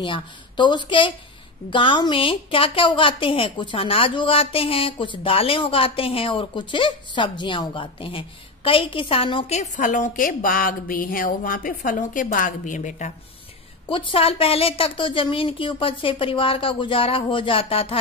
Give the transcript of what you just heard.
तो उसके गांव में क्या क्या उगाते हैं? कुछ अनाज उगाते हैं, कुछ दालें उगाते हैं और कुछ सब्जियां उगाते हैं। कई किसानों के फलों के बाग भी हैं और वहां पे फलों के बाग भी हैं बेटा। कुछ साल पहले तक तो जमीन की उपज से परिवार का गुजारा हो जाता था।